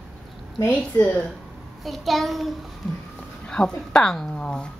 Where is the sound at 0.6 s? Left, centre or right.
Left.